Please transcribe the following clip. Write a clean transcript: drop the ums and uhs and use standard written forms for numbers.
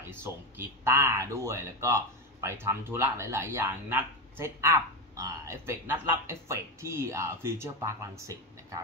ส่งกีตาร์ด้วย แล้วก็ไปทำธุระหลาย ๆ อย่างนัด set up เอฟเฟกนัดรับเอฟเฟกที่ฟิวเจอร์พาร์ครังสิตนะครับ